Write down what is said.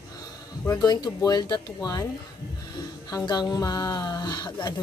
We're going to boil that one hanggang ano.